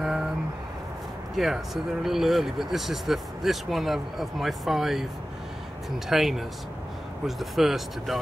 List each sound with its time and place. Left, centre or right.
1.3 s speech: centre